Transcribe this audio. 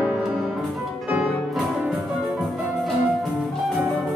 (no speech)